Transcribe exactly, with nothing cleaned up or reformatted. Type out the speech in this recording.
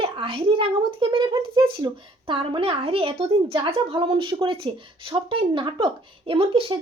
আহেরি রাঙামতিকে মেরে ফেলতে চেয়েছিল? তার মানে আহেরি এতদিন যা যা ভালো মানুষ করেছে সবটাই নাটক, এমনকি সে।